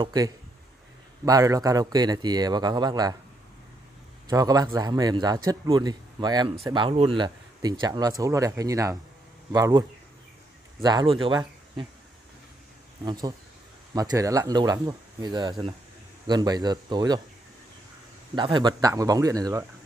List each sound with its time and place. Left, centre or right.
0.0 s a man's voice: centre
4.3 s a man's voice: centre
13.0 s a man's voice: centre
18.3 s a man's voice: centre